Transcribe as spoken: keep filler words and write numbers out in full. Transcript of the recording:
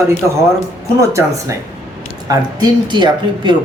হওয়ার কোনো চান্স নাই। আর তিনটি আপনি পিওর।